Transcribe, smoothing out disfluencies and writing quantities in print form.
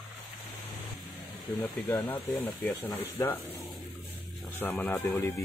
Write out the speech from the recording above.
Ito yung napiga natin, na piyesa ng isda. Kasama natin uli.